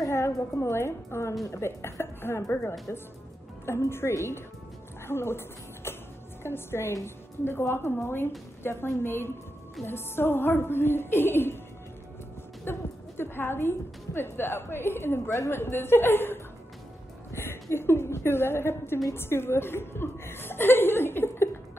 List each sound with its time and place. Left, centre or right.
0.1 s a woman's voice: left
5.9 s music: left
6.4 s a woman's voice: left
12.7 s a woman's voice: left